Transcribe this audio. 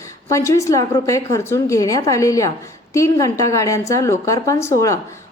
25 लाख रुपये खर्चून घेण्यात आलेल्या तीन घंटागाड्यांचा लोकार्पण सोहळा.